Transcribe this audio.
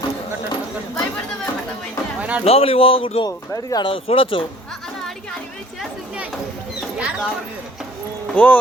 లోపలికి పోకూడదు, బయటికి ఆడ చూడొచ్చు. ఓ.